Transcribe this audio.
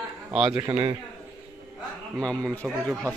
আজ এখানে মা মনসা পুজো।